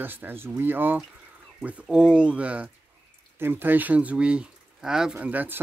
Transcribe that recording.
Just as we are, with all the temptations we have, and that's